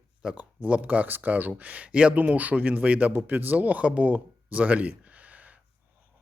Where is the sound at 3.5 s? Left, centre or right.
Right.